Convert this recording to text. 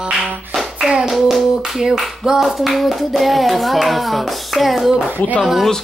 Cê é louco, eu gosto muito dela. Cê é louco, puta música.